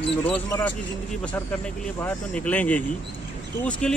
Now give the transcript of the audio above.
रोज़मर्रा की ज़िंदगी बसर करने के लिए बाहर तो निकलेंगे ही, तो उसके लिए।